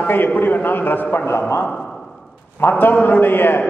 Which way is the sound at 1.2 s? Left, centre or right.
Left.